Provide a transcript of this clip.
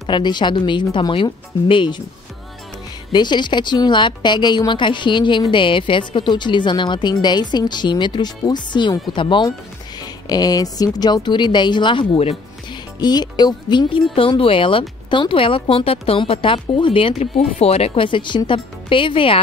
Pra deixar do mesmo tamanho mesmo. Deixa eles quietinhos lá, pega aí uma caixinha de MDF. Essa que eu tô utilizando, ela tem 10 centímetros por 5, tá bom? É 5 de altura e 10 de largura. E eu vim pintando ela, tanto ela quanto a tampa, tá? Por dentro e por fora, com essa tinta PVA.